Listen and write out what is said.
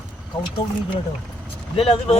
കൗത്തം കേട്ടോ. ഇല്ലല്ല, അത്.